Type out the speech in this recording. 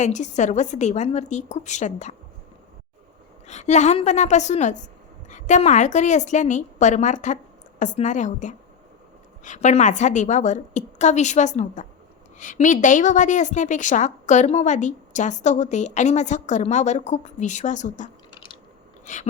त्यांची सर्वच देवांवरती खूप श्रद्धा. लहानपणापासूनच त्या माळकरी असल्याने परमार्थात असणाऱ्या होत्या. पण माझा देवावर इतका विश्वास नव्हता. मी दैववादी असण्यापेक्षा कर्मवादी जास्त होते आणि माझा कर्मावर खूप विश्वास होता.